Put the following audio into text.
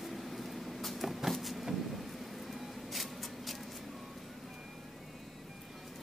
(no speech)